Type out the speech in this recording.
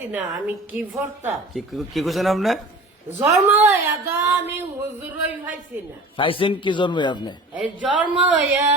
না, আমি কি ভর্তা? কি করছেন আপনি? জন্ম হইয়া তো আমি হুজুরই পাইছি না। পাইছেন কি জন্মে আপনি? এই জন্ম হইয়া।